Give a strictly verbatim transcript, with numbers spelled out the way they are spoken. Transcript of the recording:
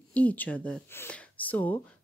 each other. So